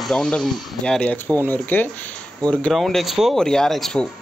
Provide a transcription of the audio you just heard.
கிரவுண்டர் ஏர் expo ஒன்று இருக்குது. ஒரு கிரவுண்ட் எக்ஸ்போ, ஒரு ஏர் எக்ஸ்போ.